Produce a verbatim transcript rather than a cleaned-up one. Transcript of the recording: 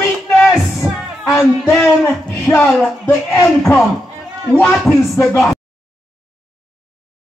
Meekness, and then shall the end come. What is the gospel?